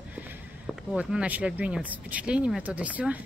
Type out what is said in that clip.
Вот, мы начали обмениваться впечатлениями, оттуда все.